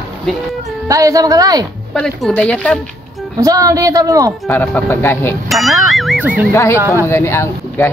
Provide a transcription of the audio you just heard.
Di Tayo sa mga tay. Palit ko Diatab. Unsa ang Diatab mo? Para papagahi. Kana. Sus, gahi pa magani ang gahi.